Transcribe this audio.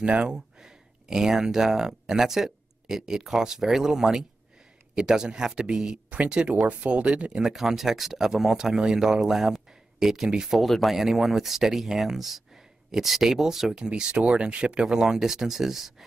No, and that's it. It costs very little money. It doesn't have to be printed or folded in the context of a multimillion-dollar lab. It can be folded by anyone with steady hands. It's stable, so it can be stored and shipped over long distances.